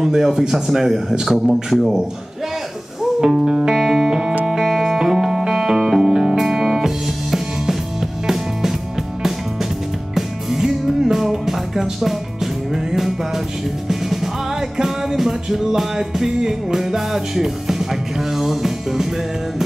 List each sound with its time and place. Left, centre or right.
0.0 s speech: centre
3.2 s speech: centre
3.7 s music: centre
10.1 s music: centre